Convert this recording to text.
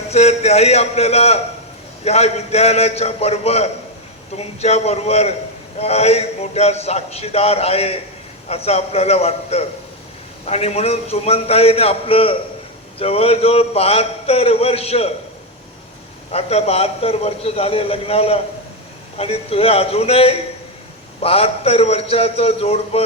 त्याही आपल्याला या विद्यालयाच्या बरोबर, तुमच्या बरोबर काही मोठ्या साक्षीदार आहे असं आपल्याला वाटतं. आणि म्हणून सुमनताईने आपलं जवळजवळ 72 वर्ष, आता 72 वर्ष झाले लग्नाला आणि तुझे अजूनही 72 वर्षाचं जोडपं.